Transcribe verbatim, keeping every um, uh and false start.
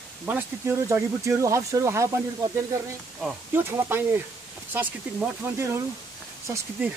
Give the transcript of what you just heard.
वनस्पतिहरू, जडीबुटीहरू, हर्ब्सहरू, हावापानीहरूको अध्ययन गर्ने, त्यो ठाउँमा पाइने सांस्कृतिक मठ मन्दिरहरू, सांस्कृतिक।